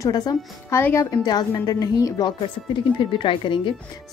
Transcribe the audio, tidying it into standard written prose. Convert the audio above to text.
छोटा सा। हालांकि आप इम्तियाज़ में अंदर नहीं व्लॉग कर सकते, लेकिन फिर भी ट्राई करेंगे।